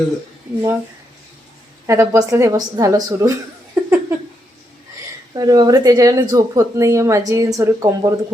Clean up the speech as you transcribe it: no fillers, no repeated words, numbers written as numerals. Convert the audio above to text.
मग आता बसलं ते बस झालं सुरू. अरे बापरे, त्याच्याने झोप होत नाही आहे माझी, सॉरी, कंबर दुखून.